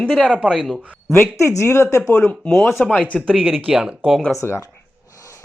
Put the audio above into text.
എന്തിനേറെ പറയുന്നു, വ്യക്തി ജീവിതത്തെ പോലും മോശമായി ചിത്രീകരിക്കുകയാണ് കോൺഗ്രസ്സുകാർ.